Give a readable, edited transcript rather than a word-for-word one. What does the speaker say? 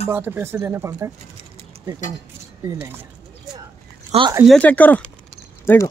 बात है, पैसे देने पड़ते हैं, लेकिन पी लेंगे। हाँ ये चेक करो, देखो।